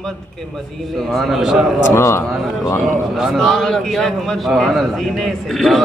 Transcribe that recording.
के मदीने से, अल्लाह की रहमत के खज़ीने से।